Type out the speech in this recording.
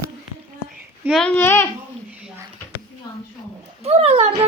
Nerede? Buralarda.